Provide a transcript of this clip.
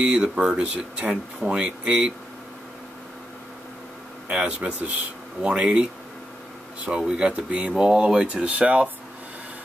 The bird is at 10.8. Azimuth is 180. So we got the beam all the way to the south.